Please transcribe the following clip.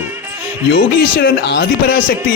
Yogeeshwaran Adiparashakti.